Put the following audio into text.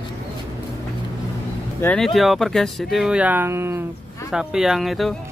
Ya, ini dioper guys, itu yang sapi yang itu.